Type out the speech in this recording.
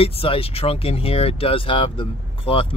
Great size trunk in here. It does have the cloth.